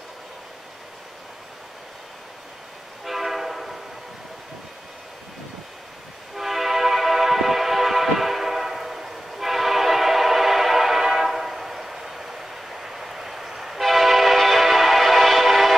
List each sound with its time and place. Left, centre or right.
3.1 s train horn: centre
6.3 s music: centre